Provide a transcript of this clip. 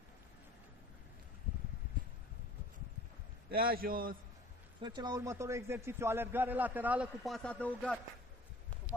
De ajuns. Trecem la următorul exercițiu, alergare laterală cu pas adăugat.